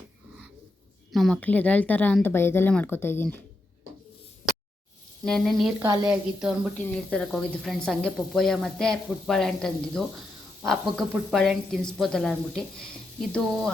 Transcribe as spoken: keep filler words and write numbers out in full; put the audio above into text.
ನಮ್ಮ ಮಕ್ಳು ಎದ್ದೇಳ್ತಾರ ಅಂತ ಭಯದಲ್ಲೇ ಮಾಡ್ಕೋತಾ ಇದ್ದೀನಿ. ನೆನ್ನೆ ನೀರು ಖಾಲಿ ಆಗಿತ್ತು ಅಂದ್ಬಿಟ್ಟು ನೀರು ತರಕ್ಕೆ ಹೋಗಿದ್ದು ಫ್ರೆಂಡ್ಸ್. ಹಂಗೆ ಪಪ್ಪಾಯ ಮತ್ತು ಪುಟ್ಬಾಳೆಹಣ್ಣು ತಂದಿದ್ದು. ಪಾಪಕ್ಕೆ ಪುಟ್ಬಾಳೆಹಣ್ಣು ತಿನ್ನಿಸ್ಬೋದಲ್ಲ ಅಂದ್ಬಿಟ್ಟು. ಇದು.